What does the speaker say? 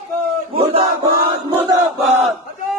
Murdabad, murdabad.